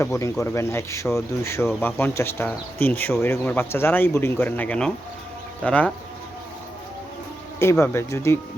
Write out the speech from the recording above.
Boarding করবেন 100, 200 বা 50টা, 300 এরকমের বাচ্চা যারাই বোর্ডিং করেন না কেন, তারা এইভাবে যদি।